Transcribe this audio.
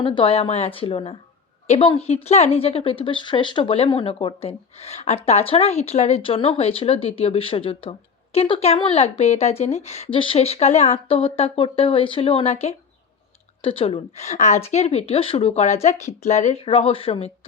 কোনো দয়া মায়া ছিল না এবং হিটলার নিজেকে পৃথিবীর শ্রেষ্ঠ বলে মনে করতেন। আর তাছাড়া হিটলারের জন্য হয়েছিল দ্বিতীয় বিশ্বযুদ্ধ। কিন্তু কেমন লাগবে এটা জেনে যে শেষকালে আত্মহত্যা করতে হয়েছিল ওনাকে? তো চলুন আজকের ভিডিও শুরু করা যাক হিটলারের রহস্য মৃত্যু।